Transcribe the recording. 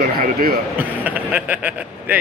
Don't know how to do that. There.